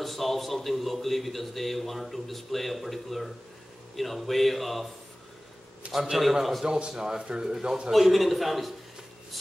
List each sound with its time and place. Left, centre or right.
0.0 s a man's voice: centre
5.8 s a man's voice: right
6.6 s a man's voice: centre
7.9 s a man's voice: centre